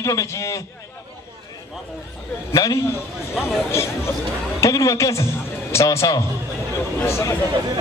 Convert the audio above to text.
Nani? Kevin Wekesa. Sawa sawa.